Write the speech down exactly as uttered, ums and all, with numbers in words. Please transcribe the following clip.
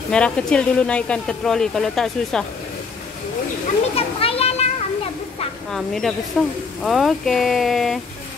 Merah kecil dulu naikkan ke troli, kalau tak susah. Ami tak payahlah, Ami dah besar. Ami dah besar. Okey.